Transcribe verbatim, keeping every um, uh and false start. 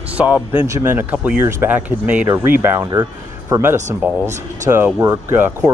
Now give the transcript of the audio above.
Saw Benjamin a couple years back had made a rebounder for medicine balls to work uh, core.